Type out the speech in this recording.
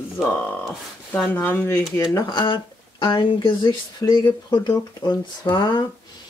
So, dann haben wir hier noch ein Gesichtspflegeprodukt und zwar